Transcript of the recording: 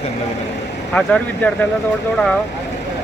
1000 विद्यार्थ्यांना जवळजवळ हा.